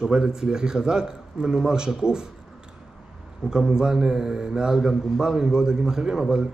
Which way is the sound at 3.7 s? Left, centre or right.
Centre.